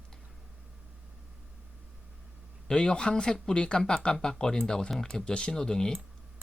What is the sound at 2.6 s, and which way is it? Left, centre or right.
Speech, centre.